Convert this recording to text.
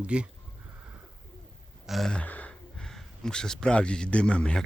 Muszę sprawdzić dymem, jak.